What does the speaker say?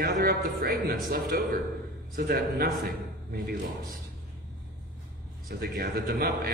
Gather up the fragments left over, so that nothing may be lost. So they gathered them up.